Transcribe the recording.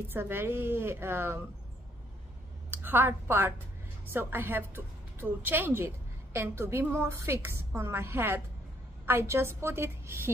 It's a very hard part, so I have to change it, and to be more fixed on my head, I just put it